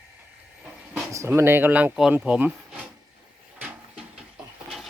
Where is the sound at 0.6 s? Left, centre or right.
Centre.